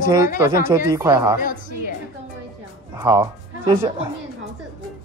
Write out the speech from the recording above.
我先切第一块哈。 5、6、7耶。好，接下后面好像是我。